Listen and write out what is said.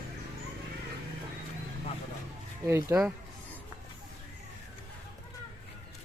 এইটা।